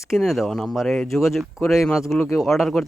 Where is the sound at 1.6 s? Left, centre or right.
Left.